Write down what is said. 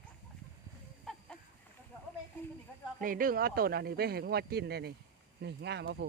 นี่ดึงเอาต้นอันนี้ไปให้งัวกินเลยนี่ นี่งามบ่ผู้